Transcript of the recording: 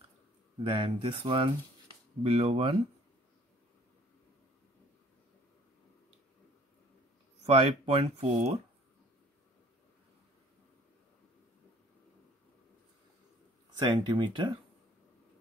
Then this one below one, 5.4 centimeter.